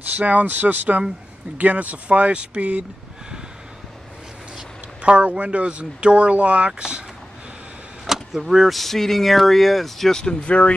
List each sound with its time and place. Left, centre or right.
0.2 s speech: right
5.1 s speech: right
8.1 s speech: centre
10.1 s speech: centre